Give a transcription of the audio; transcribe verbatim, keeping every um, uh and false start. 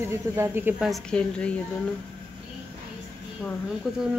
दीदी तो दादी के पास खेल रही है दोनों। हाँ, हमको तो।